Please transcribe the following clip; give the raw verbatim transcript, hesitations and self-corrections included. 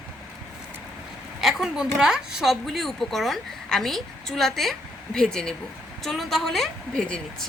এখন বন্ধুরা, সবগুলি উপকরণ আমি চুলাতে ভেজে নেব। চলুন তাহলে ভেজে নিচ্ছি।